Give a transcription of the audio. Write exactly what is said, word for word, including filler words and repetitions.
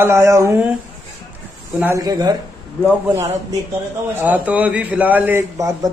आया हूँ कुणाल के घर, ब्लॉग बना रहा, देखता रहता हूँ। हाँ, तो अभी फिलहाल एक बात।